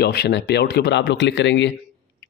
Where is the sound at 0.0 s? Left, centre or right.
Left.